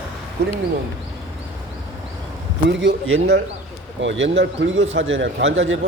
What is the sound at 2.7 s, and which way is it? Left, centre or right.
Speech, right.